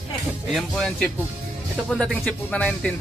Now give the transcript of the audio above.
Ayan po yung chief cook. Ito po dating chief cook na 19.